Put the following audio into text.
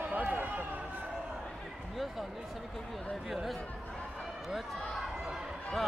Padao tamo nešto. Ne znam, nisam nikad vidio da je bio, ne znam. Eto.